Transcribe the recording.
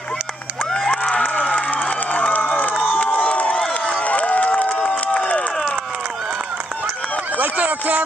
Right there, Cam.